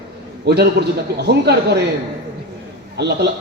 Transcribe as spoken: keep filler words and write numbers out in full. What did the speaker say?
ওইটার উপর যদি আপনি অহংকার করেন, আল্লাহ তাআলা।